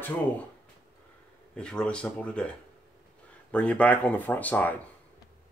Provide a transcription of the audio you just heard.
Tool, it's really simple to do. Bring you back on the front side.